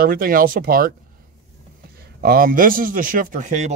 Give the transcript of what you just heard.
Everything else apart. This is the shifter cable.